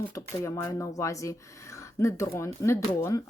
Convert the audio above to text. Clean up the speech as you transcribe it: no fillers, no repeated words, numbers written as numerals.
Ну, тобто я маю на увазі не дрон,